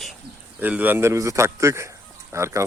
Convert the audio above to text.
Eldivenlerimizi taktık. Erkan.